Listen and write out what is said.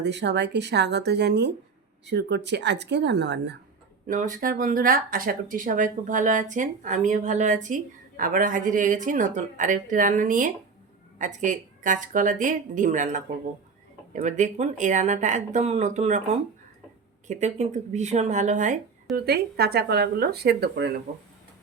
সবাইকে স্বাগত জানিয়ে শুরু করছি আজকে রান্নাবান্না। নমস্কার বন্ধুরা, আশা করছি সবাই খুব ভালো আছেন। আমিও ভালো আছি। আবারও হাজির হয়ে গেছি নতুন আরেকটি রান্না নিয়ে। আজকে কাঁচকলা দিয়ে ডিম রান্না করব। এবার দেখুন, এই রান্নাটা একদম নতুন রকম, খেতেও কিন্তু ভীষণ ভালো হয়। শুরুতেই কাঁচা কলাগুলো সেদ্ধ করে নেব।